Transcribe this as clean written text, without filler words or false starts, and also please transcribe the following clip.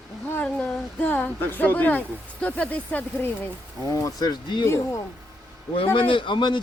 Гарно, да. Так що Забирай. диньку? 150 гривень. О, це ж діло. Бігом. Ой, а в мене.